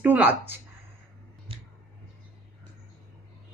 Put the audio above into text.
Too much.